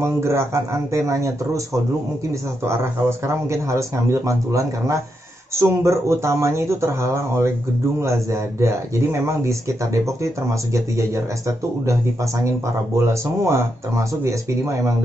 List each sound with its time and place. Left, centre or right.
0.0 s speech: right